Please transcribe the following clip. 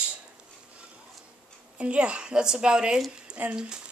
And yeah, that's about it. And